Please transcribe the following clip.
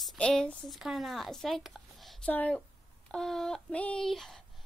It's kind of, it's like, so, me.